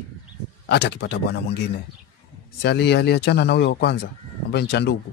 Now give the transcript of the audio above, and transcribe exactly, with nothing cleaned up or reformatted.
Hata akipata bwana mwingine, si ali- aliachana na huyo wa kwanza ambaye ni Chandugu.